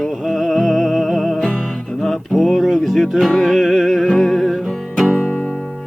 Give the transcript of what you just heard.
На порох зітре.